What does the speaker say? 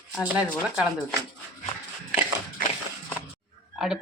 நல்லா இது போல் கலந்து விட்டுருங்க. அடுப்பு.